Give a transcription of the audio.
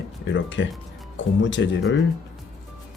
이렇게 고무 재질을.